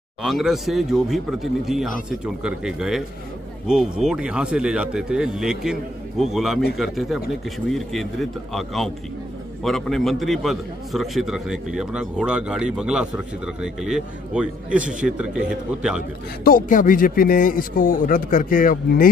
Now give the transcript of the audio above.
कांग्रेस से जो भी प्रतिनिधि यहाँ से चुन करके गए, वो वोट यहाँ से ले जाते थे, लेकिन वो गुलामी करते थे अपने कश्मीर केंद्रित आकाओं की और अपने मंत्री पद सुरक्षित रखने के लिए, अपना घोड़ा, गाड़ी, बंगला सुरक्षित रखने के लिए वो इस क्षेत्र के हित को त्याग देते थे। तो क्या बीजेपी ने इसको रद्द करके अब नई